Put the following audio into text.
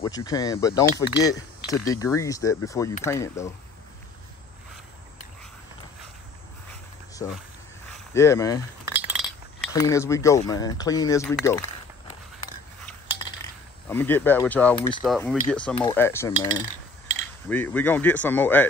What you can, but don't forget to degrease that before you paint it though. So yeah, man. Clean as we go, man. Clean as we go. I'm gonna get back with y'all when we get some more action, man. We gonna get some more action.